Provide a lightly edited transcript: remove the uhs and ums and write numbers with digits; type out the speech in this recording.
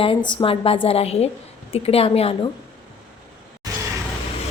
Reliance smart बाजार आहे, तिकडे आम्ही आलो.